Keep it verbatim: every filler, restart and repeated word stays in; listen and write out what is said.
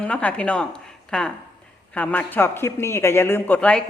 เนาะค่ะพี่น้องค่ะ ค่ะมักชอบคลิปนี้ก็อย่าลืมกดไลค์